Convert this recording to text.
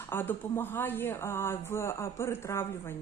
Допомагає в перетравлюванні.